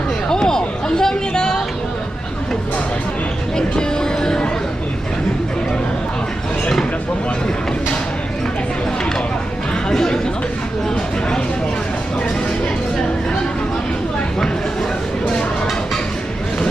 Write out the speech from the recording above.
어머, 감사합니다. Thank you. 가위가 있나?